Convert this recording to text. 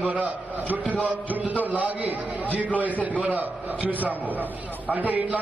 కూడా జుట్టుతో లాగి జీప్లో వేసేది కూడా చూసాము. అంటే ఇట్లా.